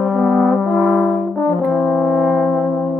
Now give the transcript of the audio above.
(no speech)